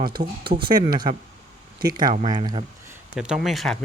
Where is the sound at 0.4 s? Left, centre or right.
Right.